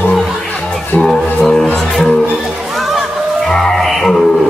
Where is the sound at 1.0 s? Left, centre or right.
Centre.